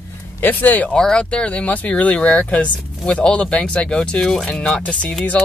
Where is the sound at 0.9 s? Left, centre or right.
Centre.